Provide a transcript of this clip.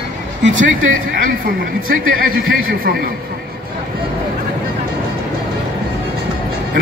You take their ilm from them. You take their education from them. And